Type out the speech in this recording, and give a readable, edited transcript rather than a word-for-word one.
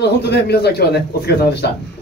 本当ね、皆さん今日はね、お疲れ様でした。